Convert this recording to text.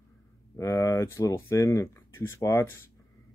It's a little thin, two spots.